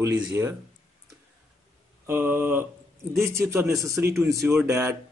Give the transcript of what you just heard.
Is here. These chips are necessary to ensure that